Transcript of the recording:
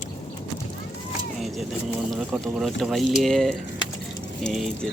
এই যে দেখুন বন্ধুরা, কত বড় একটা বাইলে। এই যে।